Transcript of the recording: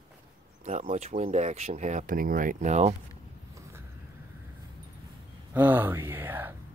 Not much wind action happening right now. Oh yeah.